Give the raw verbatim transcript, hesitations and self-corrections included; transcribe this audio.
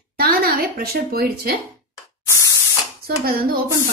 தானாவே ப்ரெஷர் போயிடுச்சு. ஸோ இப்போ அதை வந்து ஓப்பன்.